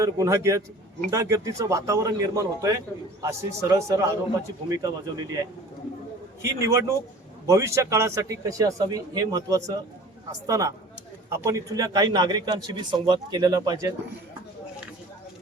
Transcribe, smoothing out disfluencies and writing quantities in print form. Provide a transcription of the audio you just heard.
गुंडागिर्दीचं वातावरण निर्माण होतंय, अशी सरळ सरळ आरोपाची भूमिका बजावलेली आहे. ही निवडणूक भविष्य काळासाठी कशी असावी हे महत्त्वाचं असताना आपण इथल्या काही नागरिकांशी बी संवाद केलेला पाहिजे.